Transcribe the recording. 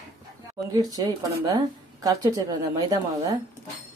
பொங்கிடுச்சு. இப்போ நம்ம கரைச்சி வச்சிருக்கிற அந்த மைதா மாவை.